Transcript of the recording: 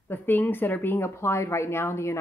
The things that are being applied right now in the